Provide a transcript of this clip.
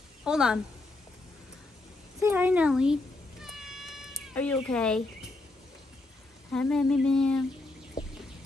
Hold on. Say hi, Nellie. Are you okay? Hi, mammy, ma'am.